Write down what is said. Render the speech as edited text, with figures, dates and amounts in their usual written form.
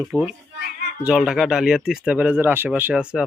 Jaldhaka dahlia Teesta ব্যারেজের আশেপাশে আছে।